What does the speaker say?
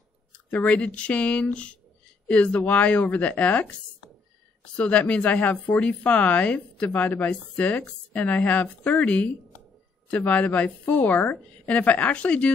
The rate of change is the y over the x. So that means I have 45 divided by 6, and I have 30 divided by 4. And if I actually do